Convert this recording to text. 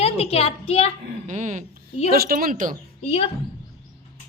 येते की आत्या. कष्ट म्हणतो. ये.